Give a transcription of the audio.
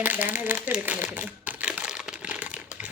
డైనా damage వస్తే return చేసేద్దాం.